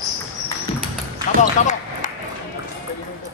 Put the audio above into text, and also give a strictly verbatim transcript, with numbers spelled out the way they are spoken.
打波打波。